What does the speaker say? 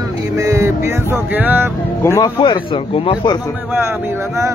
Y me pienso quedar con más fuerza, con más fuerza. No me va a amilanar.